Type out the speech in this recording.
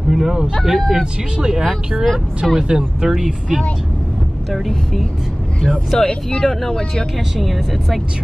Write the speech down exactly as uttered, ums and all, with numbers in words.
Who knows? It, it's usually accurate to within thirty feet. thirty feet? Yep. So if you don't know what geocaching is, it's like